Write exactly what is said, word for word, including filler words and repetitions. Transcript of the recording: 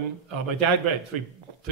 Uh, my dad read three.